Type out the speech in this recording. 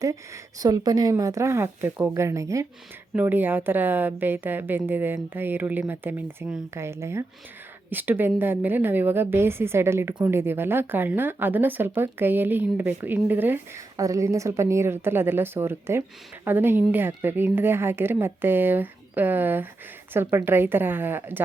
ಸ್ವಲ್ಪನೇ ಮಾತ್ರ ಹಾಕಬೇಕು ಒಗ್ಗರಣೆಗೆ. ನೋಡಿ ಯಾವ ಥರ ಬೆಂದಿದೆ ಅಂತ ಈರುಳ್ಳಿ ಮತ್ತು ಮೆಣಸಿನ್ಕಾಯಿ ಎಲ್ಲ. ಇಷ್ಟು ಬೆಂದಾದಮೇಲೆ ನಾವಿವಾಗ ಬೇಯಿಸಿ ಸೈಡಲ್ಲಿ ಇಟ್ಕೊಂಡಿದ್ದೀವಲ್ಲ ಕಾಳನ್ನ, ಅದನ್ನು ಸ್ವಲ್ಪ ಕೈಯಲ್ಲಿ ಹಿಂಡಬೇಕು. ಹಿಂಡಿದ್ರೆ ಅದರಲ್ಲಿ ಇನ್ನೂ ಸ್ವಲ್ಪ ನೀರಿರುತ್ತಲ್ಲ, ಅದೆಲ್ಲ ಸೋರುತ್ತೆ. ಅದನ್ನು ಹಿಂಡಿ ಹಾಕಬೇಕು. ಹಿಂಡದೆ ಹಾಕಿದರೆ ಮತ್ತೆ ಸ್ವಲ್ಪ ಡ್ರೈ ಥರ.